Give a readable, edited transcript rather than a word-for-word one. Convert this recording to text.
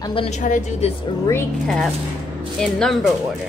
I'm gonna try to do this recap in number order.